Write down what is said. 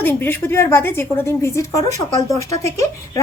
দিন বৃহস্পতিবার বাদে যে কোনো দিন ভিজিট করো, সকাল 10টা থেকে।